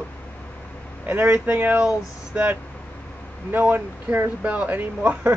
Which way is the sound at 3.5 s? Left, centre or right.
Right.